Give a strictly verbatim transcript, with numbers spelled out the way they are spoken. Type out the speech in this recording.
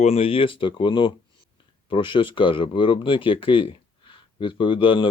Воно є, так воно про щось каже. Виробник, який відповідально.